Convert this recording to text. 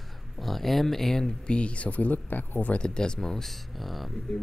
M and B. So if we look back over at the Desmos,